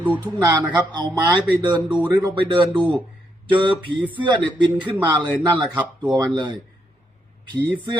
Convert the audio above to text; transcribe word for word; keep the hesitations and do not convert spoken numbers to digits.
ดูทุ่งนานะครับ เอาไม้ไปเดินดูหรือเราไปเดินดู เจอผีเสื้อเนี่ยบินขึ้นมาเลยนั่นแหละครับ ตัวมันเลย ผีเสื้อ